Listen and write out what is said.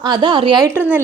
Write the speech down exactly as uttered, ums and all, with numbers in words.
അതറിയായിട്ടൊന്നല്ല.